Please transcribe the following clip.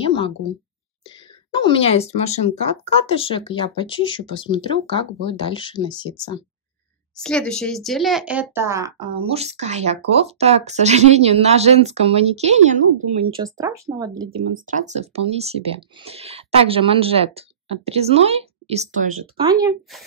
Не могу. Ну, у меня есть машинка от катышек, я почищу, посмотрю, как будет дальше носиться. Следующее изделие — это мужская кофта, к сожалению, на женском манекене. Ну, думаю, ничего страшного, для демонстрации вполне себе. Также манжет отрезной из той же ткани.